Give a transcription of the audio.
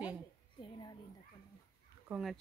Sí. Sí, una linda con Con el.